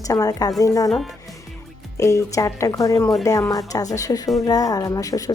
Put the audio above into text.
আমার কাজিন ননদ। এই চারটা ঘরের মধ্যে আমার চাচা শ্বশুররা আর আমার শ্বশুর।